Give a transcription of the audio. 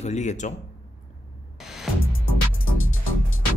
걸리겠죠?